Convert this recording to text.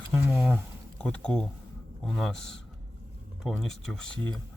В верхньому кутку у нас повністю всі.